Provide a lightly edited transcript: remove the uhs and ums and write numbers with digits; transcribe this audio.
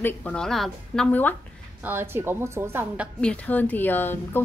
Định của nó là 50W. Chỉ có một số dòng đặc biệt hơn thì công.